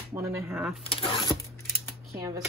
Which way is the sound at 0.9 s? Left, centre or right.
Centre.